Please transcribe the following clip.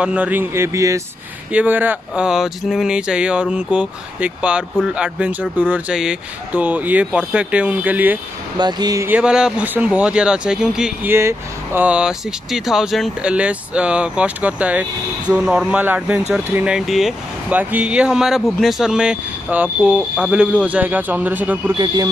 Cornering ABS ये वगैरह जितने भी नहीं चाहिए और उनको एक powerful adventure tourer चाहिए तो ये परफेक्ट है उनके लिए। बाकी ये वाला वर्जन बहुत ज़्यादा अच्छा है क्योंकि ये 60,000 लेस कॉस्ट करता है जो नॉर्मल एडवेंचर 390 है। बाकी ये हमारा भुवनेश्वर में आपको अवेलेबल हो जाएगा चंद्रशेखरपुर KTM।